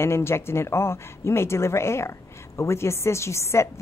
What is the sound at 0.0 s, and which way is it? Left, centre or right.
A woman's voice, left.